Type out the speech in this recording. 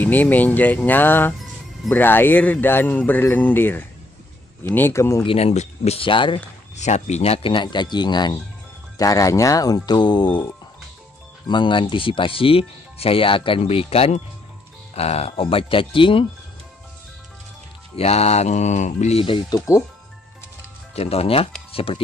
Ini mencretnya berair dan berlendir. Ini kemungkinan besar sapinya kena cacingan. Caranya untuk mengantisipasi, saya akan berikan obat cacing yang beli dari toko. Contohnya seperti